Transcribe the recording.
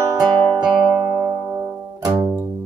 (no speech)